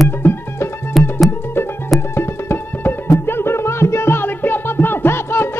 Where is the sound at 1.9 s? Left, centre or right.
Left.